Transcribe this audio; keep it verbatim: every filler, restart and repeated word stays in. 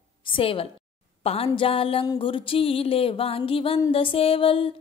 சேவல். பாஞ்சாலங்குறிச்சியிலே வாங்கி வந்த சேவல்.